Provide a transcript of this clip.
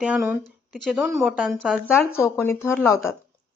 ते आणून तिचे दोन बोटांचा जाड चौकोनी थर लावतात.